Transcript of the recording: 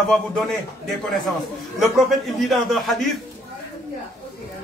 Va vous donner des connaissances. Le prophète, il dit dans un hadith.